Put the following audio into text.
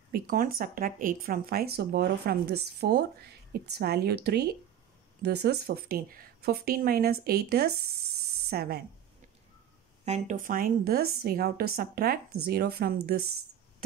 We can't subtract 8 from 5, so borrow from this 4. Its value 3. This is 15. 15 minus 8 is 7. And to find this, we have to subtract 0 from this.